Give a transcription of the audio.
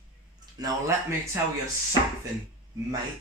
Now let me tell you something, mate.